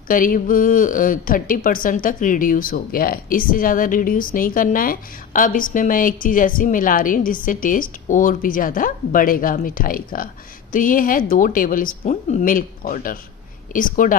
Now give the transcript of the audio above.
करीब 30% तक रिड्यूस हो गया है। इससे ज़्यादा रिड्यूस नहीं करना है। अब इसमें मैं एक चीज़ ऐसी मिला रही हूँ जिससे टेस्ट और भी ज़्यादा बढ़ेगा मिठाई का। तो ये है 2 tablespoon milk powder. इसको